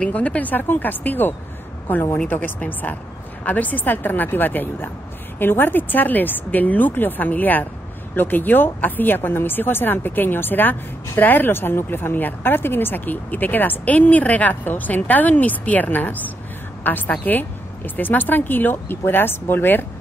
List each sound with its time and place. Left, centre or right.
0.0 s a woman's voice: centre